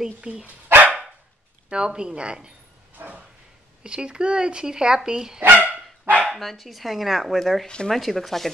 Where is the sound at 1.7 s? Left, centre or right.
Right.